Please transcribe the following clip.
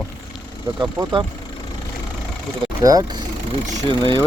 До капота. Так, відчинили.